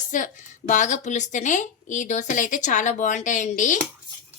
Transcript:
బాగా పులుస్తేనే ఈ దోశలు అయితే చాలా బాగుంటాయండి.